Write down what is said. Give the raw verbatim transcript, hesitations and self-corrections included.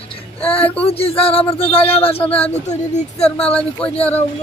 হ্যাঁ, খুঁজছি স্যার, আমার তো জায়গা বাসা না, আমি তো রিক্সের মাল, আমি কই নিয়ে।